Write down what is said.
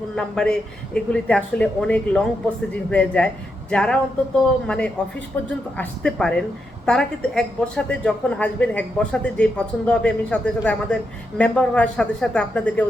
নাম্বারে এগুলিতে আসলে অনেক লং প্রসেসিং হয়ে যায়। যারা অন্তত মানে অফিস পর্যন্ত আসতে পারেন, তারা কিন্তু এক বসাতে যখন আসবেন, এক বসাতে যে পছন্দ হবে, আমি সাথে সাথে আমাদের মেম্বার হওয়ার সাথে সাথে আপনাদেরকে।